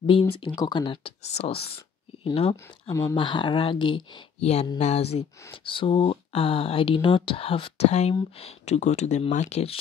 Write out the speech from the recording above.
Beans in coconut sauce, you know, ama maharage ya nazi. So I did not have time to go to the market.